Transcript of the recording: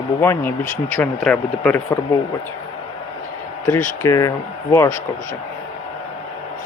Фарбування, більш нічого не треба буде перефарбовувати. Трішки важко вже.